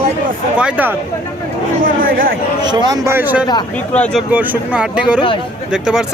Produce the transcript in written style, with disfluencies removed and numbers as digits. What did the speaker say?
কয় দাঁত? সমান বয়সের বিক্রয়যোগ্য শুকনো হাড্ডি গরু দেখতে পাচ্ছেন।